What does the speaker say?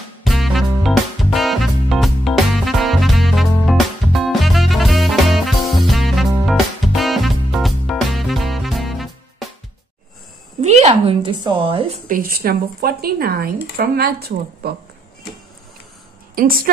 We are going to solve page number 49 from Maths Workbook.